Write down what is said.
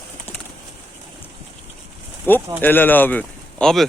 Hop, helal abi. Abi.